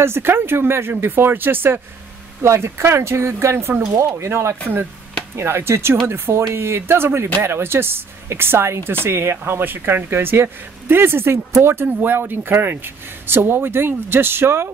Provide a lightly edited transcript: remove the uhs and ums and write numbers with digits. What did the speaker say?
Because the current you were measuring before, it's just like the current you're getting from the wall, you know, like from the, you know, to 240, it doesn't really matter. It's just exciting to see how much the current goes here. This is the important welding current. So what we're doing, just show.